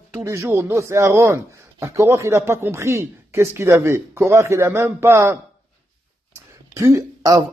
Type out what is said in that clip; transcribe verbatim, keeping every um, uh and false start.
Tous les jours, Nos et Aaron. À Korach, il n'a pas compris qu'est-ce qu'il avait. Korach, il n'a même pas pu.